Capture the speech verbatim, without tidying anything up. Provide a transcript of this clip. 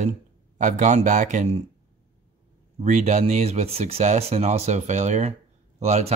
I've gone back and redone these with success and also failure. A lot of times.